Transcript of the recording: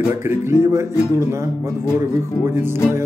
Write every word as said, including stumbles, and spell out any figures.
Да криклива и дурна, во двор выходит злая.